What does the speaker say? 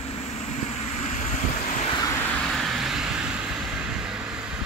(no speech)